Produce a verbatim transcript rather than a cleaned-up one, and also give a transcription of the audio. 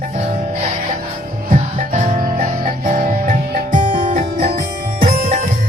(no speech)